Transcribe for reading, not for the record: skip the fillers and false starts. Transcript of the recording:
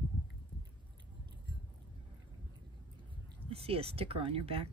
I see a sticker on your back.